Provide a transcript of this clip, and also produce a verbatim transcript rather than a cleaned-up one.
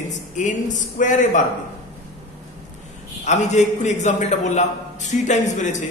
N স্কোয়ারে বাড়বে। আমি যে এক্ষুনি এক্সাম্পলটা বললাম, থ্রি টাইমস বেড়েছে।